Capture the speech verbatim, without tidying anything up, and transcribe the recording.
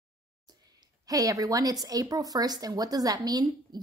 Hey everyone, it's April first, and what does that mean?